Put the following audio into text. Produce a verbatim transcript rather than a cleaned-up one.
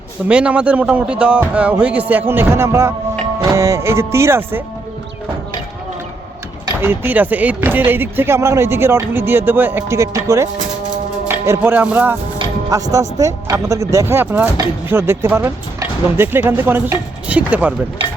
তো মেন আমাদের মোটামুটি দেওয়া হয়ে গেছে। এখন এখানে আমরা এই যে তীর আছে, এই যে তীর আছে, এই তীরের এই দিক থেকে আমরা এখন এইদিকে রডগুলি দিয়ে দেবো একটি একটি করে। এরপরে আমরা আস্তে আস্তে আপনাদেরকে দেখাই, আপনারা বিষয়টা দেখতে পারবেন এবং দেখলে এখান থেকে অনেক কিছু শিখতে পারবেন।